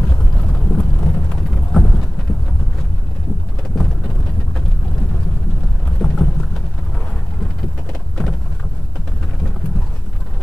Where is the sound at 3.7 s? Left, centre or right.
Centre.